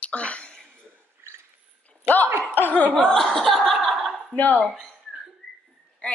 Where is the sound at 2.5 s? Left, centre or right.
Left.